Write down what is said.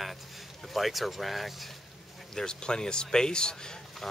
The bikes are racked. There's plenty of space.